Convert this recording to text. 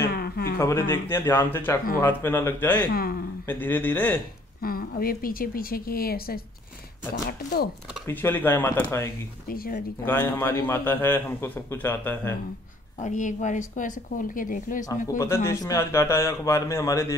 की खबरें देखते हैं, ध्यान से चाकू हाथ पे ना लग जाए। मैं धीरे धीरे। हाँ, अब ये पीछे पीछे के ऐसे काट दो। पीछे वाली गाय माता खाएगी। पीछे वाली गाय हमारी माता है, हमको सब कुछ आता है। और ये एक बार इसको ऐसे खोल के देख लो, इसमें आपको पता है देश में आज डाटा आया अखबार में, हमारे देश।